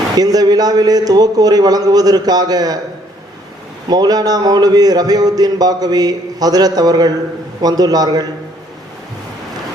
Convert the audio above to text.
இந்த விழாவிலே துவக்க உரை வழங்குவதற்காக மௌலானா மௌலவி ரஃபியுத்தீன் பாக்கவி ஹதரத் அவர்கள் வந்துள்ளார்கள்.